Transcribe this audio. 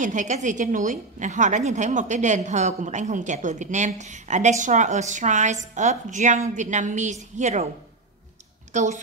Nhìn thấy cái gì trên núi? Họ đã nhìn thấy một cái đền thờ của một anh hùng trẻ tuổi Việt Nam. They saw a shrine of young Vietnamese hero. Câu.